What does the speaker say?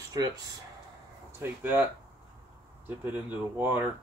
Strips, take that, dip it into the water.